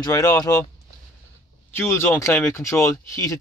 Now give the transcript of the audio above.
Android Auto, dual zone climate control, heated.